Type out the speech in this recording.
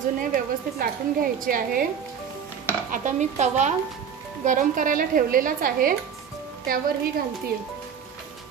बाजूने व्यवस्थित लाटून घ्यायची आहे. आता मी तवा गरम करायला ठेवलेलाच आहे, त्यावर ही घालतीये.